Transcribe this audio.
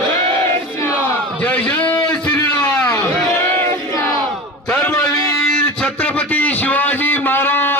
Jai Jai Shriram. Dharmaveer Chhatrapati Shivaji Maharaj.